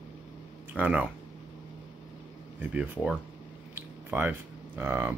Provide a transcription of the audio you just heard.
I don't know, maybe a 4, 5.